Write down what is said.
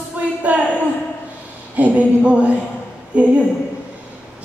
Sweet thing. Hey, baby boy. Yeah, you.